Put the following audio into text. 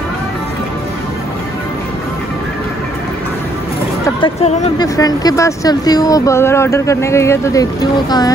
तब तक चलो मैं अपने फ्रेंड के पास चलती हूँ, वो बर्गर ऑर्डर करने गई है तो देखती हूँ वो कहाँ है।